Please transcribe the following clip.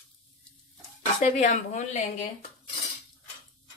इसे भी हम भून लेंगे।